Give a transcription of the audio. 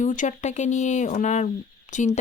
ফিউচারটাকে নিয়ে ওনার চিন্তা।